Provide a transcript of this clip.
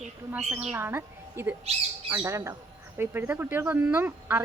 April മാസങ്ങളിലാണ് ഇത് ഉണ്ട് കണ്ടോ. അപ്പോൾ ഇപ്പോഴത്തെ കുട്ടികൾക്കൊന്നും.